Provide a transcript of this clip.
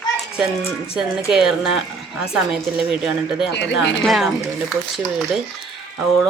ചെന്ന് കയറുന്ന ആ സമയത്തുള്ള വീഡിയോ ആണ് ഇട്ടത്. അപ്പോൾ ഇതാണ് തമ്പുരുവിന്റെ കൊച്ചു വീട്. അവളും.